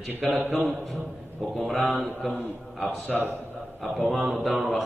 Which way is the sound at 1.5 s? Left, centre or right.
Centre.